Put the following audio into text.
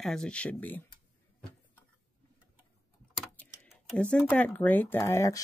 as it should be. Isn't that great that I actually